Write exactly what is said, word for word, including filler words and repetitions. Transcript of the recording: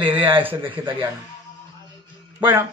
La idea de ser vegetariano. Bueno.